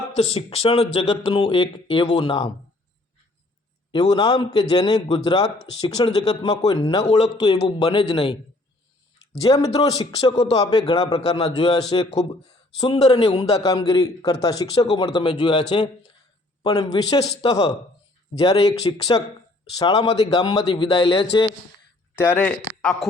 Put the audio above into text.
શિક્ષણ જગતનું એક એવું નામ કે જેને ગુજરાત શિક્ષણ જગતમાં કોઈ ન ઓળખતું એવું બને જ નહીં. જ્યાં મિત્રો, શિક્ષકો તો આપે ઘણા પ્રકારના જોયા છે, ખૂબ સુંદર અને ઉમદા કામગીરી કરતા શિક્ષકો પણ તમે જોયા છે, પણ વિશેષતઃ જ્યારે એક શિક્ષક શાળામાંથી, ગામમાંથી વિદાય લે છે ત્યારે આખું